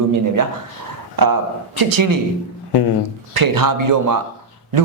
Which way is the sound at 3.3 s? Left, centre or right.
Right.